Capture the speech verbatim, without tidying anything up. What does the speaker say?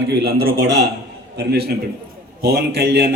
వీళ్ళందరూ కూడా పర్మిషన్. పవన్ కళ్యాణ్.